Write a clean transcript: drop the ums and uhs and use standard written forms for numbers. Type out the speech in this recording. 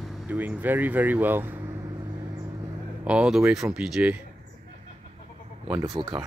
Doing very, very well. All the way from PJ. Wonderful car.